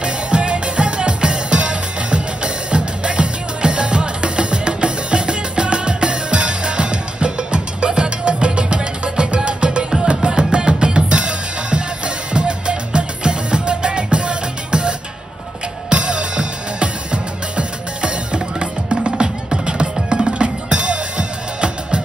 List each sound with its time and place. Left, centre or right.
0.0 s music: right
10.0 s drum: right
12.3 s music: right